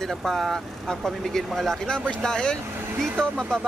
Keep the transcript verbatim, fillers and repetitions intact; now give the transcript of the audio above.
Ang, pa, ang pamimigay ng mga lucky numbers dahil dito mababa.